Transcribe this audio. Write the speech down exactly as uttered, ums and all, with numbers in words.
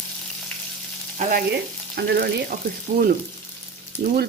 అలాగే అందులోని ఒక స్పూను నువ్వుల.